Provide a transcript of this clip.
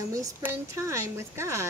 When we spend time with God,